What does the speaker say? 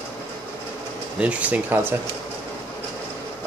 An interesting concept.